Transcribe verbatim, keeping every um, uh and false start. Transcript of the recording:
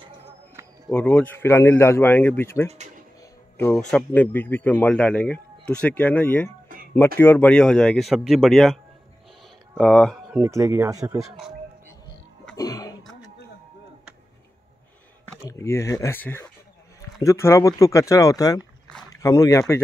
और रोज़ फिर अनिल दाजू आएंगे बीच में, तो सब में बीच बीच में मल डालेंगे, तो उससे क्या है ना, ये मट्टी और बढ़िया हो जाएगी, सब्जी बढ़िया निकलेगी यहाँ से। फिर ये है ऐसे जो थोड़ा बहुत तो कचरा होता है हम लोग यहाँ पे।